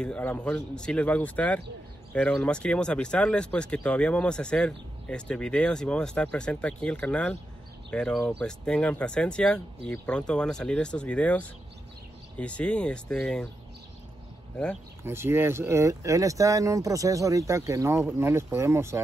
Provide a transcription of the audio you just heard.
A lo mejor sí les va a gustar, pero nomás queríamos avisarles pues que todavía vamos a hacer videos y vamos a estar presente aquí en el canal, pero pues tengan paciencia y pronto van a salir estos videos. Y sí, ¿verdad? Así es, él está en un proceso ahorita que no les podemos